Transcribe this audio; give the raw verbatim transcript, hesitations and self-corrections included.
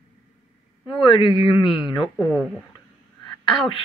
What do you mean, old? I'll